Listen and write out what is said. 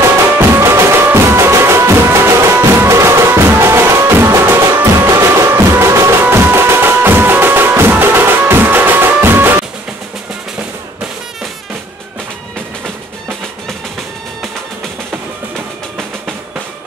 (no speech)